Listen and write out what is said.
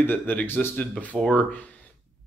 That existed before.